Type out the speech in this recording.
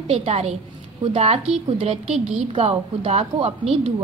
पे तारे, खुदा की कुदरत के गीत गाओ, खुदा को अपनी दुआ।